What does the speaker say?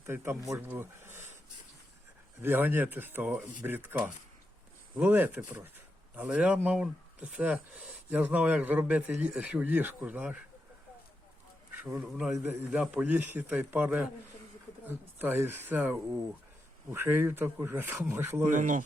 Та й там можна було виганяти з того брідка. Ловити просто. Але я мав це, я знав, як зробити цю ліску, знаєш. Що вона йде по лісі та й падає та й все у шию таку, що там можеш ловити. Ну-ну.